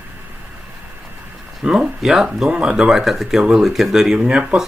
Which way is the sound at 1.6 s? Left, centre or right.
Centre.